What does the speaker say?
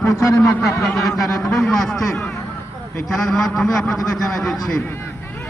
প্রচারের মাধ্যমে আপনাদেরকে জানাই দেবো আজকে এই খেলার মাধ্যমে আপনাদেরকে জানাই দিচ্ছি।